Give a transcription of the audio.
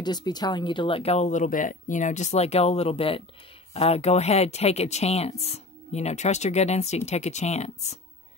Just be telling you to let go a little bit, you know, just let go a little bit. Go ahead, take a chance. You know, trust your gut instinct, take a chance.